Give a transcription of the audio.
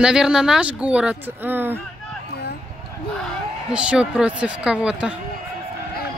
Наверное, наш город еще против кого-то.